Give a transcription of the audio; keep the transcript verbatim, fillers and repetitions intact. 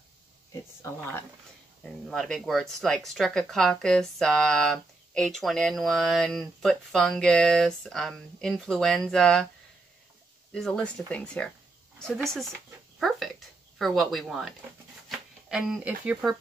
It's a lot, and a lot of big words like streptococcus, uh, H one N one, foot fungus, um, influenza. There's a list of things here. So this is perfect for what we want. And if your